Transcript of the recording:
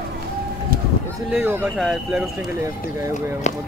इसीलिए ही होगा शायद फ्लैग होस्टिंग के लिए एसपी गए हुए हैं।